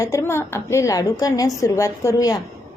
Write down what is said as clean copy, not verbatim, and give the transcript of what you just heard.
तर मग आपले लाडू करण्यास सुरुवात करूया.